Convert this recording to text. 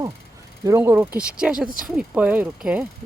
이런 거 이렇게 식재하셔도 참 이뻐요. 이렇게.